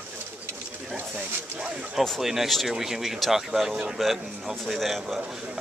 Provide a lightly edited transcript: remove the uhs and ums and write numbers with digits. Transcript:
I think hopefully next year we can talk about it a little bit, and hopefully they have a